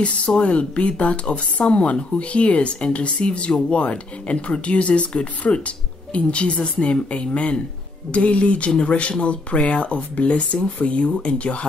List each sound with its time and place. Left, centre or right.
0.0 s speech: left